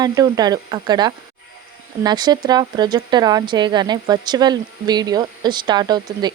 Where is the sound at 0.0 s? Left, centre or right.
Centre.